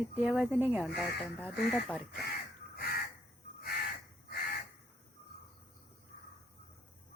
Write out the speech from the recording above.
നിത്യവഴുതനങ്ങ ഉണ്ടായിട്ടുണ്ട്, അതുകൂടെ പറിക്കാം.